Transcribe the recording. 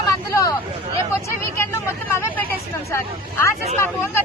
అందులో రేపు వచ్చే వీకెండ్ లో మొత్తం అవే పెట్టేస్తున్నాం సార్. ఆర్చెస్ మాకు ఓన్గా.